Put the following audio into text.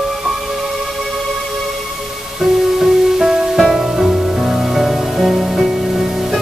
(no speech)